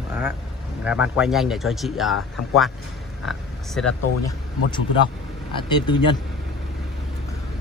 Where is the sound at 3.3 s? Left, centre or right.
Centre.